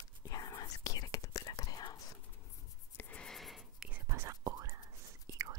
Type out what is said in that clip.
Y además quiere que tú te la creas. Y se pasa horas y horas.